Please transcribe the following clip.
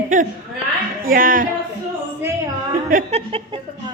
Alright? Yeah. See ya.